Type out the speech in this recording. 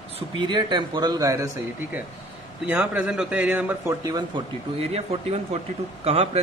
Superior temporal gyrus है ये, ठीक है। तो यहाँ प्रेजेंट होता है area number 41 42। Area 41 42 कहाँ?